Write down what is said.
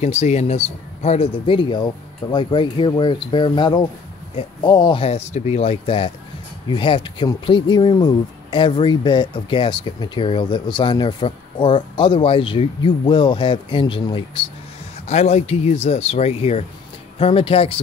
Can see in this part of the video, but like right here where it's bare metal, it all has to be like that. You have to completely remove every bit of gasket material that was on there, or otherwise you will have engine leaks. I like to use this right here, Permatex